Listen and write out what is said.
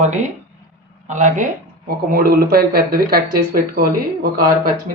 అలాగే ఒక 3 ఉల్లిపాయలు పెద్దవి కట్ చేసి పెట్టుకోవాలి. ఒక 6 పచ్చిమిర్చి.